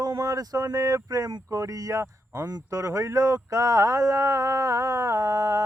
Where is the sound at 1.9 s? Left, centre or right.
Right.